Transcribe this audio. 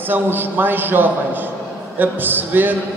São os mais jovens a perceber.